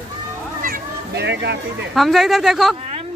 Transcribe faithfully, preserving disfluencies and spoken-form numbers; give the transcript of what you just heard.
हमजा इधर देखो।